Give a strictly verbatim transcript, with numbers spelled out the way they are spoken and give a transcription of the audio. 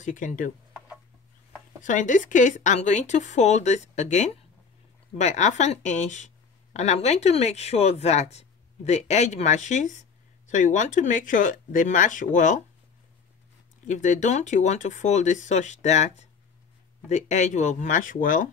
You can do. So in this case, I'm going to fold this again by half an inch, and I'm going to make sure that the edge matches. So you want to make sure they match well. If they don't, you want to fold this such that the edge will match well.